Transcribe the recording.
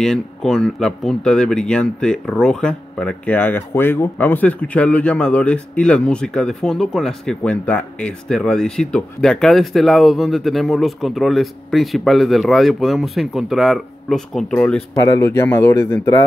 Con la punta de brillante roja para que haga juego. Vamos a escuchar los llamadores y las músicas de fondo con las que cuenta este radiecito. De acá de este lado, donde tenemos los controles principales del radio, podemos encontrar los controles para los llamadores de entrada.